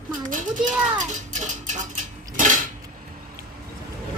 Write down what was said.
Malu dia.